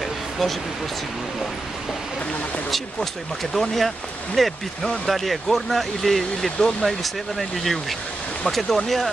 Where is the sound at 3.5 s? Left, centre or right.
Centre.